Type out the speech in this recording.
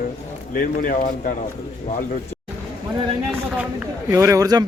లేనిపోని వ్యవహారం తేడా అవుతుంది. వాళ్ళు వచ్చి ఎవరు?